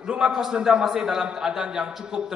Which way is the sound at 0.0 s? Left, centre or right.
Right.